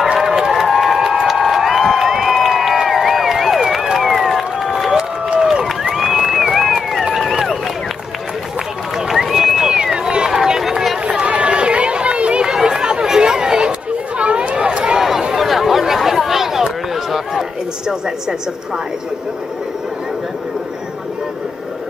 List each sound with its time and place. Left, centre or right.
0.2 s crowd: centre
4.2 s run: centre
5.4 s run: right
5.9 s run: centre
8.9 s run: centre
9.3 s a sound: centre
9.9 s run: right
10.6 s run: centre
11.1 s run: right
12.6 s chatter: right
13.2 s a sound: right
13.7 s chatter: right
15.0 s a sound: centre